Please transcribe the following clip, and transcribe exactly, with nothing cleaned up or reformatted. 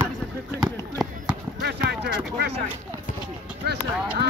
Pressure, Jeremy, pressure. Pressure.